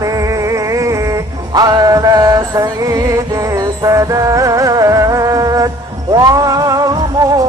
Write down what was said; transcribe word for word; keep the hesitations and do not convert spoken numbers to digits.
على سيد السادات.